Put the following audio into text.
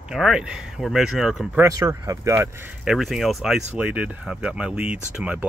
All right, we're measuring our compressor. I've got everything else isolated. I've got my leads to my